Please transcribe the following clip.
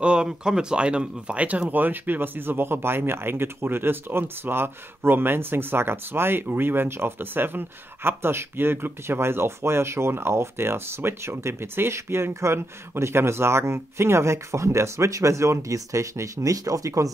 Kommen wir zu einem weiteren Rollenspiel, was diese Woche bei mir eingetrudelt ist, und zwar Romancing Saga 2 Revenge of the Seven. Hab das Spiel glücklicherweise auch vorher schon auf der Switch und dem PC spielen können und ich kann nur sagen, Finger weg von der Switch-Version, die ist technisch nicht auf die Konsole.